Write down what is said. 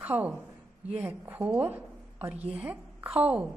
खौ। ये है खो और ये है खौ।